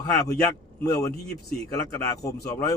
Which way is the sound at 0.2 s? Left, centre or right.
Centre.